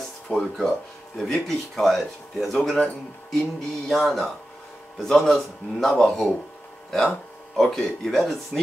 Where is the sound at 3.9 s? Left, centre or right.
Centre.